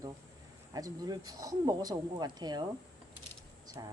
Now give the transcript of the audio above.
아주 물을 푹 먹어서 온 것 같아요. 자.